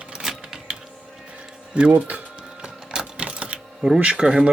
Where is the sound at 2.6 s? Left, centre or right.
Right.